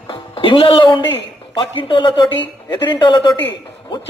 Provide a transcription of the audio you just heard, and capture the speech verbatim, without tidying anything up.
ఇళ్లల్లో ఉండి పక్కింటోళ్లతోటి ఎదురింటోళ్లతోటి.